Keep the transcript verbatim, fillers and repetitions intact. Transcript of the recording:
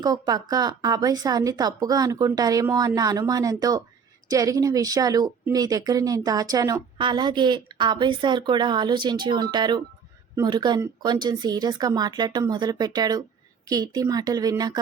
ఇంకొక పక్క అభయ్ సార్ని తప్పుగా అనుకుంటారేమో అన్న అనుమానంతో జరిగిన విషయాలు మీ దగ్గర నేను దాచాను. అలాగే అభయ్ సార్ కూడా ఆలోచించి ఉంటారు. మురుగన్ కొంచెం సీరియస్గా మాట్లాడటం మొదలుపెట్టాడు కీర్తి మాటలు విన్నాక.